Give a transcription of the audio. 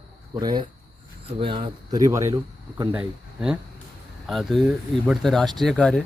കുറേ തെറി പറയലും ഒക്കെ ഉണ്ടായി. അത് ഇവിടുത്തെ രാഷ്ട്രീയക്കാർ.